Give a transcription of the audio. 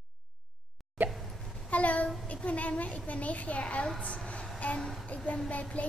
Ja. Hallo, ik ben Emme, ik ben 9 jaar oud en ik ben bij Play.